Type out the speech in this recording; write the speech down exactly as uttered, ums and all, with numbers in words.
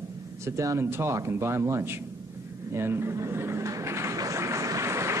Sit down and talk and buy them lunch. And.